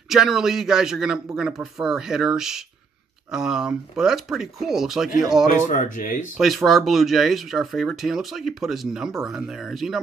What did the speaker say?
Generally, you guys are we're gonna prefer hitters. But that's pretty cool. Looks like he auto plays for our Jays. Plays for our Blue Jays, which is our favorite team. Looks like he put his number on there. Is he number?